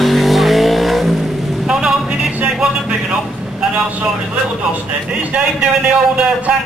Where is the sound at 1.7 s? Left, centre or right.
Centre.